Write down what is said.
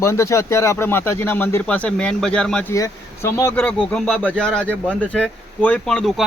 બંધ છે. અત્યારે આપણે માતાજીના મંદિર પાસે મેન બજારમાં છીએ. સમગ્ર ઘોઘંબા બજાર આજે બંધ છે. કોઈ પણ દુકાન.